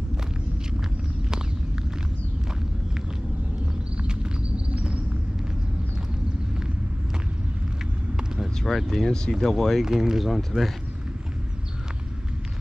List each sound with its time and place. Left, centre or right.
4.1 s a sound: right
8.6 s speech: centre
9.8 s speech: centre